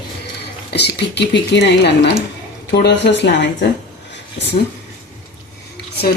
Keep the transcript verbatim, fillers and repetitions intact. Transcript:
अशी FICCI FICCI नाही लागणार, थोडंसंच लावायचं असं. सर्व.